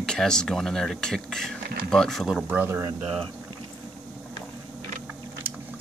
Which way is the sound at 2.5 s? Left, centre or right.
Right.